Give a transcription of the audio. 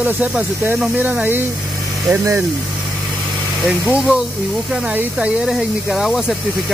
Lo sepan, si ustedes nos miran ahí en Google y buscan ahí talleres en Nicaragua certificados.